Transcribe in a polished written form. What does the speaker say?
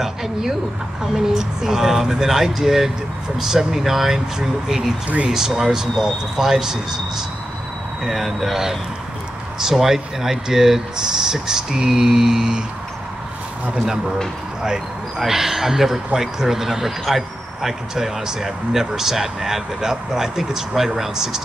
And you, how many seasons? And then I did from 79 through 83, so I was involved for 5 seasons. And so I did 60, I have a number, I'm never quite clear on the number. I can tell you honestly, I've never sat and added it up, but I think it's right around 60.